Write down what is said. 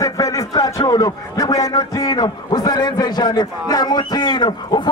Sekuvela isicathulo, libuya noDino, usalenze njani? NanguDino.